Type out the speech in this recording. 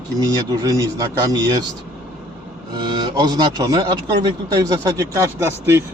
Takimi niedużymi znakami jest oznaczone, aczkolwiek tutaj w zasadzie każda z tych